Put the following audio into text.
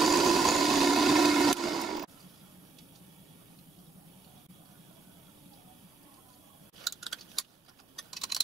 (no speech)